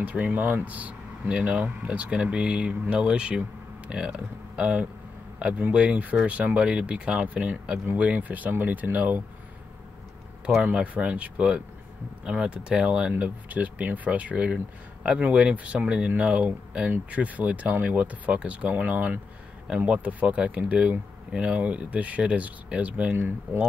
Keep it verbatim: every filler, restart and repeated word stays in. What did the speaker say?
Three months, you know, that's gonna be no issue. Yeah, uh, I've been waiting for somebody to be confident. I've been waiting for somebody to know, pardon my French, but I'm at the tail end of just being frustrated. I've been waiting for somebody to know and truthfully tell me what the fuck is going on and what the fuck I can do. You know, this shit has, has been long.